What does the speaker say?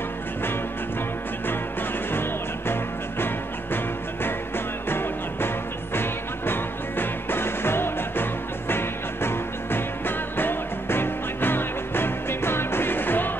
To know, I want to know my Lord. I want to know, I want to know my Lord. I want to see my Lord. I want to see my Lord. If I die, what would be my reward?